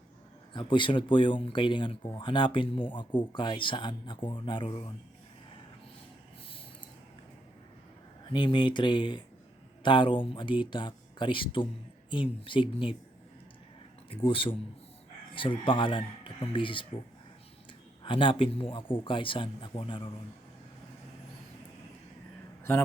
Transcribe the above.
Tapos sunod po yung kailangan po, hanapin mo ako kahit saan ako naroon. Nimi tre tarum adita Christum im signit egusum. Isunod pangalan, tatlong beses po. Hanapin mo ako kahit saan ako naroon. Sana.